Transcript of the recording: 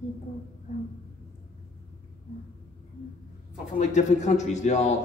People from From like different countries. They all.